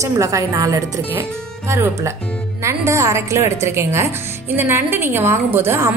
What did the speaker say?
மிளகாய் 4 எடுத்திருக்கேன். கருவேப்பிலை, நண்டு 1/2 கிலோ எடுத்திருக்கேங்க. இந்த நண்டு நீங்கள் வாங்கும்போது